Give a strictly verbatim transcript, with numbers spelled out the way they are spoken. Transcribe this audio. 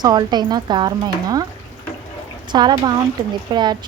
Salt అయినా కారం అయినా చాలా బాగుంటుంది. ఇప్పుడు యాడ్.